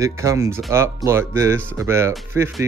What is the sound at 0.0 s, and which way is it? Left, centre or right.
Speech, centre.